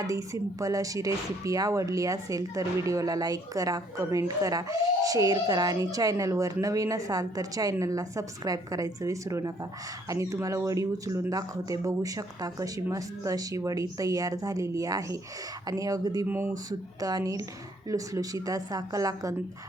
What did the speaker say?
आधी सिंपल अशी रेसिपी आवडली असेल तर व्हिडिओला लाईक करा, कमेंट करा, शेअर करा आणि चॅनलवर नवीन असाल तर चॅनलला सबस्क्राईब करायचं विसरू नका. आणि तुम्हाला वडी उचलून दाखवते, बघू शकता कशी मस्त अशी वडी तयार झालेली आहे आणि अगदी मऊसूत आणि लुसलुशीत असा कलाकंद.